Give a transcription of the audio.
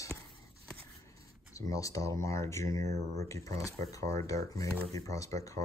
It's a Mel Stottlemyre Jr. rookie prospect card. Derrick May rookie prospect card.